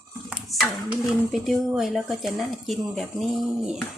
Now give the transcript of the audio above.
ใส่มิรินไปด้วยแล้วก็จะน่ากินแบบนี้